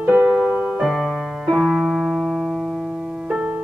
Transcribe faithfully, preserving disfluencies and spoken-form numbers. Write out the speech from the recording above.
(no speech)